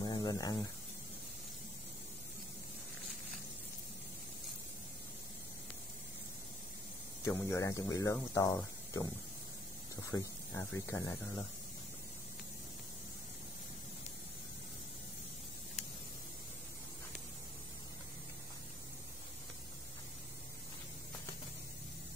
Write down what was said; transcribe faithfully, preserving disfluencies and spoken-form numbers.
Đang lên ăn. Trùng bây giờ đang chuẩn bị lớn và to rồi. Trùng châu Phi African này nó lên.